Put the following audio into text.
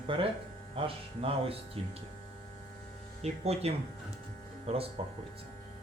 Вперед аж на ось стільки. І потім розпахується.